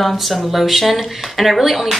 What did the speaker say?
On some lotion, and I really only